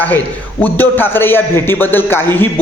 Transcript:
आहेत. उद्धव ठाकरे या भेटीबद्दल काहीही.